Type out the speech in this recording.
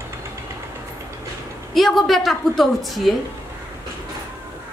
एगो बेटा पुतोहु छियै।